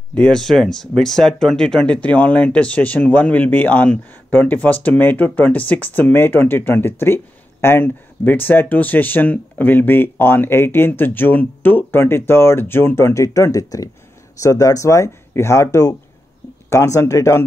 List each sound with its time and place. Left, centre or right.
0.1 s speech: centre; by 17.4 s left